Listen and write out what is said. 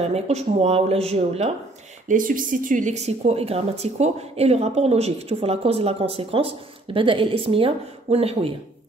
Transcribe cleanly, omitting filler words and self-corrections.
ما يقولش moi ولا je ولا. Les substituts lexicaux et grammaticaux et le rapport logique. تشوفوا la cause et la conséquence، البدائل الاسمية والنحويه.